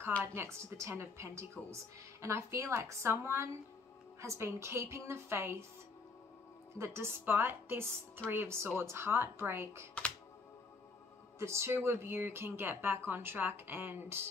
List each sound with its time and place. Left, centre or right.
0.3 s a woman's voice: right
6.8 s speech: right
7.2 s a woman's voice: right
11.3 s speech: right